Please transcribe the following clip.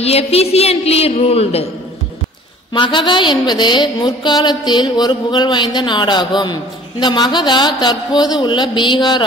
Efficiently ruled. Magadha என்பது முற்காலத்தில் ஒரு புகழ்வாய்ந்த நாடாகும். இந்த மகதா தற்போது உள்ள பீகார்.